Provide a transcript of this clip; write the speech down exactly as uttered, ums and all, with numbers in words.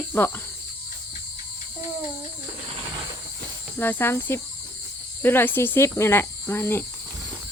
บ่ ร้อยสามสิบ หรือร้อยสี่สิบนี่แหละประมาณนี้.